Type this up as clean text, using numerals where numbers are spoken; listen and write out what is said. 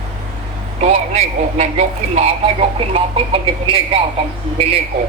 ตัวเลข6นั้นยกขึ้นมา ถ้ายกขึ้นมาปุ๊บมันจะเป็นเลข9ทันทีเป็นเลข6